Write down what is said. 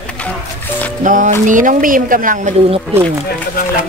ตอนนี้น้องบีมกำลังมาดูนกยูง